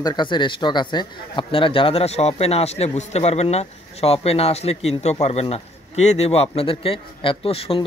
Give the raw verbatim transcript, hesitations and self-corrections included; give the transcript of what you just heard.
কাছে রেস্টক আছে। আপনারা যারা যারা শপে না আসলে বুঝতে পারবেন না, শপে না আসলে কিনতেও পারবেন না। কে দেবো আপনাদেরকে এত সুন্দর।